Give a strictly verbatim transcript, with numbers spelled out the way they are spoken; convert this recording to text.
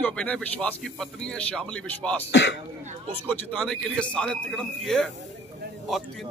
जो विनय विश्वास की पत्नी है श्यामली विश्वास, उसको जिताने के लिए सारे तिकड़म किए और तीन।